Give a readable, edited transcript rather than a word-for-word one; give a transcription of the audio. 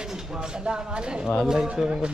Assalamualaikum.